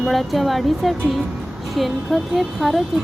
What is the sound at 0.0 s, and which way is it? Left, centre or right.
Speech, centre.